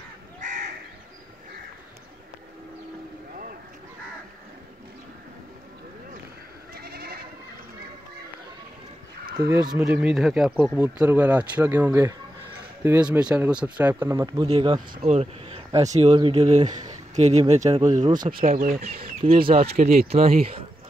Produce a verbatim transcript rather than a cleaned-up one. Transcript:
तो व्यूअर्स मुझे उम्मीद है कि आपको कबूतर वगैरह अच्छे लगे होंगे। तो व्यूअर्स मेरे चैनल को सब्सक्राइब करना मत भूलिएगा और ऐसी और वीडियो के लिए मेरे चैनल को ज़रूर सब्सक्राइब करें। तो व्यूअर्स आज के लिए इतना ही।